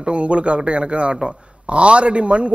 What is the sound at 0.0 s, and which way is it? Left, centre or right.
A man's voice, right.